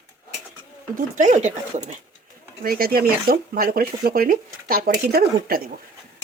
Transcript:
দুধটাই ওইটা কাজ করবে। এবার এটা দিয়ে আমি একদম ভালো করে শুকনো করে নিই, তারপরে কিন্তু আমি গুড়টা দেবো।